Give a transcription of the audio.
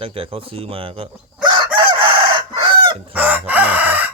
ตั้งแต่เขาซื้อมาก็ เป็นขาครับแม่เขา